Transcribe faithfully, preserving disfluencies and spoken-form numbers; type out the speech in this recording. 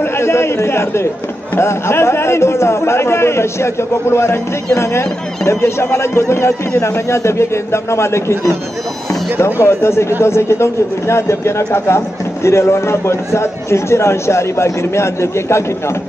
Regardez. Apana dola barma dola shia ke kokul waran jikina nge debge shakala gotonya kinji na nganya debge ke ndamna male kinji. Donc to se ki to se ki donc dunya debge na kaka dire lona bonsa culture an shari ba girmi an debge kakina.